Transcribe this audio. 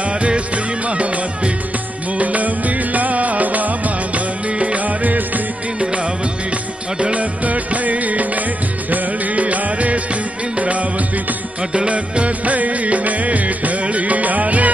રે શ્રી મહામતી, મૂલ મિલાવા મલિયા રે શ્રી ઇન્દ્રાવતી, અઢળક થઈને ઢળિયા રે શ્રી ઇન્દ્રાવતી, અઢળક થઈને ઢળિયા રે.